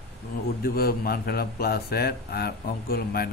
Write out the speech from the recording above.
উদ্দীপক মান ফেলাম +1 আর অঙ্ক হলো।